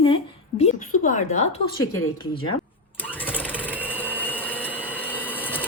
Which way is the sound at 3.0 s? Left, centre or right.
Centre.